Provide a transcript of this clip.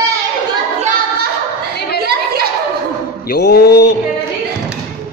Dia siapa? Dia siapa? Yuk.